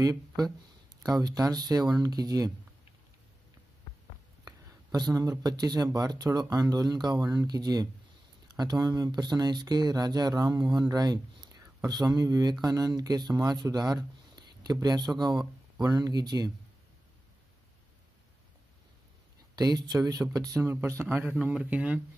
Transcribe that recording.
द्वीप का विस्तार से वर्णन कीजिए। प्रश्न नंबर 25 है, भारत छोड़ो आंदोलन का वर्णन कीजिए। अथवा में प्रश्न है इसके, राजा राम मोहन राय और स्वामी विवेकानंद के समाज सुधार के प्रयासों का वर्णन कीजिए। 23, 24 और 25 नंबर प्रश्न 8-8 नंबर के हैं।